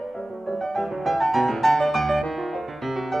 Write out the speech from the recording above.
(no speech)